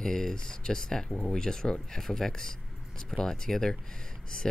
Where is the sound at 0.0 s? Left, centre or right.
Centre.